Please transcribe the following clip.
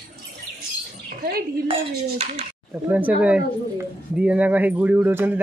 ତ ଫ୍ରେଣ୍ଡସ୍, ଏବେ 2 ଜଣ ଯାକ ହେଇ ଗୁଡ଼ି ଉଡ଼ଉଛନ୍ତି।